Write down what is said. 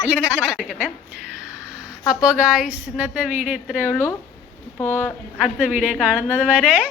ഇരിക്കട്ടെ. അപ്പോൾ ഗായ്സ്, ഇന്നത്തെ വീഡിയോ ഇത്രയേ ഉള്ളൂ. അപ്പോൾ അടുത്ത വീഡിയോ കാണുന്നത് വരെ.